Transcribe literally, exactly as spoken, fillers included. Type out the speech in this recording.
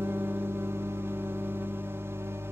(no speech)